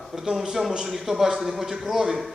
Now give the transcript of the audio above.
При тому всьому, що ніхто, бачите, не хоче крові.